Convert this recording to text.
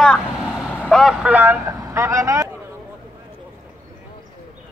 Offland de Venezia.